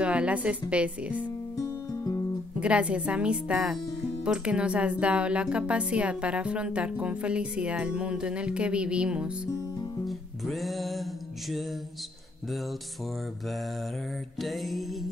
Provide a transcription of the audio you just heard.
Todas las especies. Gracias, amistad, porque nos has dado la capacidad para afrontar con felicidad el mundo en el que vivimos. Bridges built for better days.